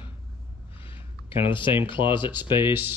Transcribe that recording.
Kind of the same closet space.